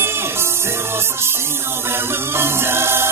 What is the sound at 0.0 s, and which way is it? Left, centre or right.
Music, right.